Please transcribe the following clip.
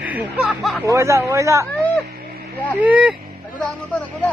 Uy sa, uy sa.